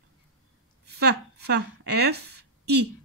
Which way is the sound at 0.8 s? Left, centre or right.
Right.